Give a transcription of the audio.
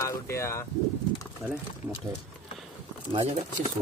ବୋଇଲେ ମୁଠେ ମାଝେ କିଛି।